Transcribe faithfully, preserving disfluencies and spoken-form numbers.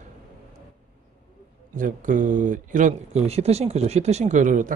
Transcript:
이제 그 이런 그 히트 싱크죠. 히트 싱크를 딱.